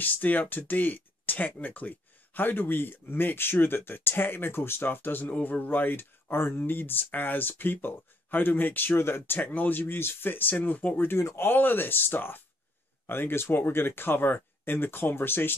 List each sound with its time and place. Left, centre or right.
0.0 s speech: left
5.2 s speech: left
9.4 s speech: left
11.1 s speech: left
11.4 s speech: left